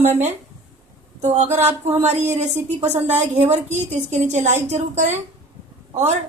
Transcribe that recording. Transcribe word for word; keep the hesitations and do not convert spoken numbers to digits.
समय में। तो अगर आपको हमारी ये रेसिपी पसंद आए घेवर की तो इसके नीचे लाइक जरूर करें और।